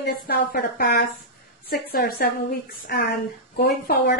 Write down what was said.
This now for the past 6 or 7 weeks, and going forward.